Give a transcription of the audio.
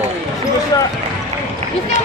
You still